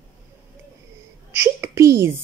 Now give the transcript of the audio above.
Chickpeas.